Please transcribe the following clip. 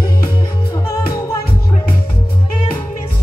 A white dress in